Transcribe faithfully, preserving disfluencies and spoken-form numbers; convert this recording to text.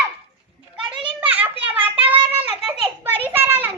कडुलिंब आपल्या वातावरणाला तसेच परिसराला.